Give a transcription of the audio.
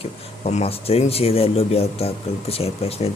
അപ്പോൾ മസ്റ്ററിങ് ചെയ്ത എല്ലാ ഉപയോക്താക്കൾക്ക് ചെയർപേഴ്സൺ.